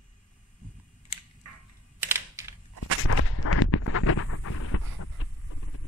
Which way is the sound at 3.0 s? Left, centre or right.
Left.